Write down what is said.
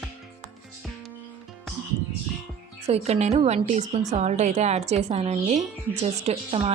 So ఇక్కడ నేను 1 tea spoon salt అయితే యాడ్ చేశానండి. జస్ట్.